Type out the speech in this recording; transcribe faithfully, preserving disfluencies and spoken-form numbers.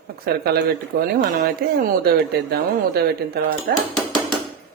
ఒకసారి కలబెట్టుకొని మనమైతే మూత పెట్టేద్దాము. మూత పెట్టిన తర్వాత.